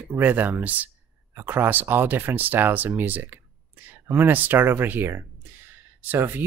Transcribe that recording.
Rhythms across all different styles of music. I'm going to start over here. So if